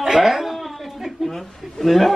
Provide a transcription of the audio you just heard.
Bueno.